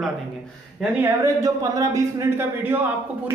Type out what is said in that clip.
देंगे। यानी एवरेज जो 15-20 मिनट का वीडियो आपको पूरी।